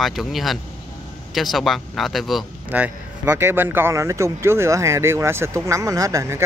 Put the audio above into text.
Hoa chuẩn như hình, chất sâu băng nở tại vườn. Đây, và cây bên con là nói chung trước khi ở hàng đi cũng đã xịt thuốc nấm lên hết rồi nên các.